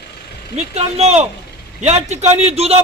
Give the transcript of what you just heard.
मित्रांनो, या ठिकाणी दुधा.